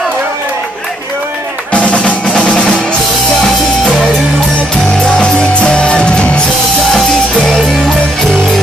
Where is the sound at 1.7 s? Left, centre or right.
Left.